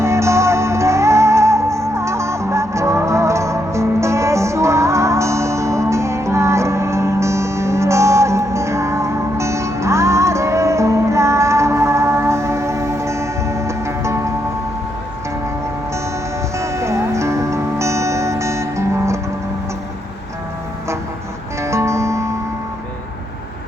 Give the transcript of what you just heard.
내 모든 죄 사함받고 주 예수와 동행하리 그 어디나 나를. 쉬운데요.